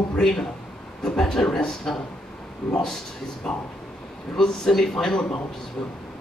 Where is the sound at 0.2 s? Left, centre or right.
Centre.